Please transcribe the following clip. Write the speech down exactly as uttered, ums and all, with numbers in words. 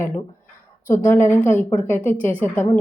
చూద్దాంలే, ఇంకా ఇప్పటికైతే చేసేద్దాము.